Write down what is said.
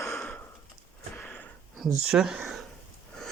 Widzicie?